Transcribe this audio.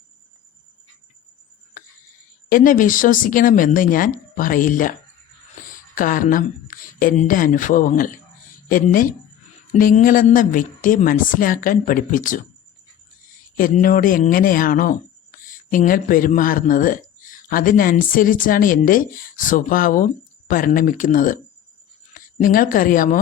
എന്നെ വിശ്വസിക്കണമെന്ന് ഞാൻ പറയില്ല. കാരണം എന്റെ അനുഭവങ്ങൾ എന്നെ നിങ്ങളെന്ന വ്യക്തിയെ മനസ്സിലാക്കാൻ പഠിപ്പിച്ചു. എന്നോട് എങ്ങനെയാണോ നിങ്ങൾ പെരുമാറുന്നത് അതിനനുസരിച്ചാണ് എന്റെ സ്വഭാവവും പരിണമിക്കുന്നത്. നിങ്ങൾക്കറിയാമോ?